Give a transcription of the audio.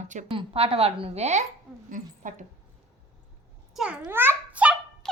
చెప్పు, పాట పాడు నువ్వే. పట్టు.